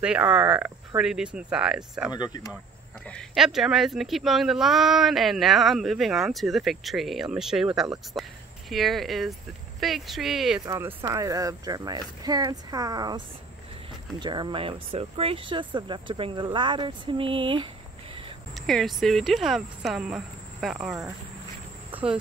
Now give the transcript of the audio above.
They are pretty decent size. So I'm gonna go keep mowing. Have fun. Yep, Jeremiah's gonna keep mowing the lawn, and now I'm moving on to the fig tree. Let me show you what that looks like. Here is the fig tree. It's on the side of Jeremiah's parents' house. And Jeremiah was so gracious enough to bring the ladder to me. Here, so we do have some that are close.